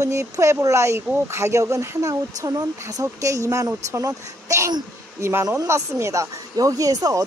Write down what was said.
푸에블라이고 가격은 하나 5,000원, 5개 25,000원, 땡! 2만원 맞습니다. 여기에서.